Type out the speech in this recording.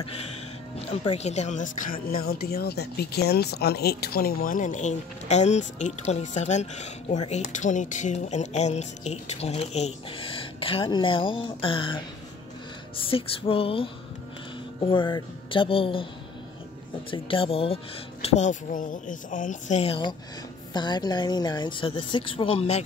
I'm breaking down this Cottonelle deal that begins on 8/21 and ends 8/27, or 8/22 and ends 8/28. Cottonelle, 6 roll or double, let's say double 12 roll is on sale $5.99. So the 6 roll mega